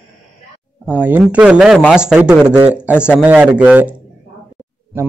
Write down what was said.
இன்ட்ரோவில் ஒரு mass fight வருது, அது செம்மையாக இருக்குது.